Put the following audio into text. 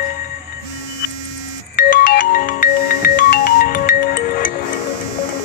(no speech)